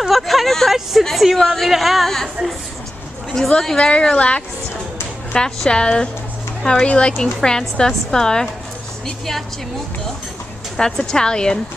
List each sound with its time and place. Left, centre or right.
0.0 s a sound: centre
1.1 s speech: centre
3.3 s a woman's voice: centre
10.8 s a woman's voice: centre